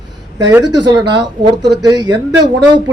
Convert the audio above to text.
நான் எதுக்கு சொல்கிறேன்னா, ஒருத்தருக்கு எந்த உணவு